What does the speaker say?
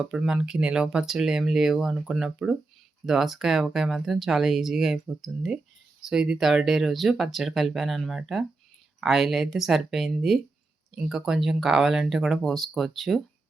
అప్పుడు మనకి నిలవ పచ్చళ్ళు ఏమి లేవు అనుకున్నప్పుడు దోసకాయ, ఆవకాయ మాత్రం చాలా ఈజీగా అయిపోతుంది. సో, ఇది థర్డ్ డే రోజు పచ్చడి కలిపాననమాట. ఆయిల్ అయితే సరిపోయింది. ఇంకా కొంచెం కావాలంటే కూడా పోసుకోవచ్చు.